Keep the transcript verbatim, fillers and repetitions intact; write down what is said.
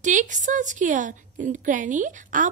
Take such care, Granny. आप।